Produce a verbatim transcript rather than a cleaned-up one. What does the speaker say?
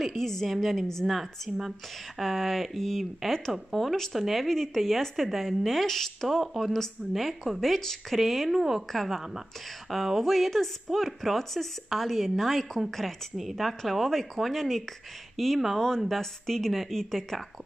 I zemljanim znacima. E, I eto, ono što ne vidite jeste da je nešto, odnosno neko već krenuo ka vama. E, ovo je jedan spor proces, ali je najkonkretniji. Dakle, ovaj konjanik ima on da stigne itekako.